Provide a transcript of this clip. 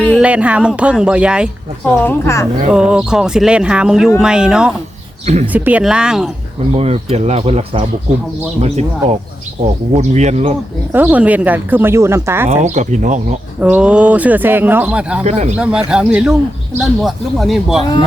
แล่นหาหมองเพิ่งบ่ยาย ของค่ะ โอ้ของสิแล่นหาหมองอยู่ใหม่เนาะ สิเปลี่ยนร่าง มันบ่แม่นเปลี่ยนร่างเพิ่นรักษาบ่กุ้ม มันสิออกวนเวียนโลด เออ วนเวียนก็คือมาอยู่นำตา เอากับพี่น้องเนาะ โอ้ เสื้อแซงเนาะ มาถาม ก็นั่น นั่นมาถามนี่ลุง นั่นบ่ ลุงอันนี้บ่